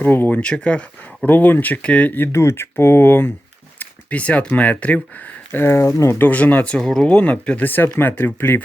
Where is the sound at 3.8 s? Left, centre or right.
Left.